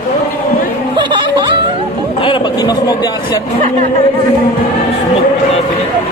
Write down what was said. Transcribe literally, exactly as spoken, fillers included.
Ay, napag smoke di action. Smoke.